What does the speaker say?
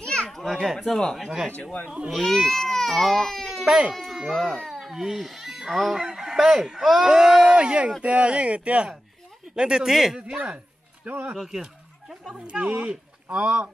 Ok. Ib, ob, peb. Ib, ob, peb. Yeej tiag, yeej tiag. Leej twg thib? Ib, ob.